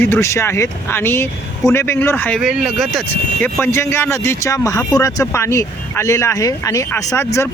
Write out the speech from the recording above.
ही दृश्य आहेत आणि पुणे बेंगलोर हायवे लगतच हे पंचगंगा नदीच्या महापुराचं पाणी आलेलं आहे आणि असाच जर.